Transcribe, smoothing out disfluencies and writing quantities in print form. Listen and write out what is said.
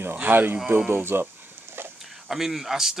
How do you build those up? I mean, I still.